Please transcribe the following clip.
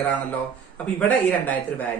ആണല്ലോ. അപ്പൊ ഇവിടെ ഈ 2000 വാല്യൂ.